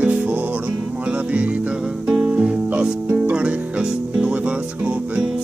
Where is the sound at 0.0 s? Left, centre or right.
Centre.